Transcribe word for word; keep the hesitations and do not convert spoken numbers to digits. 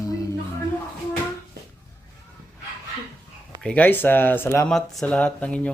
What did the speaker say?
Uy, nakaano ako ah. Okay guys, ah, salamat sa lahat ng inyong